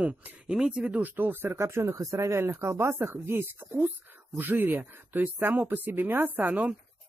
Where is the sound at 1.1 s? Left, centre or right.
Right.